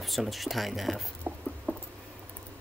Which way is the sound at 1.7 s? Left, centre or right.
Left.